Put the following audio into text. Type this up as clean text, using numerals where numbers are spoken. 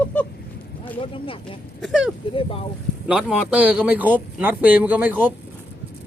ลดน้ำหนักไง จะได้เบา น็อตมอเตอร์ก็ไม่ครบน็อตเฟรมก็ไม่ครบ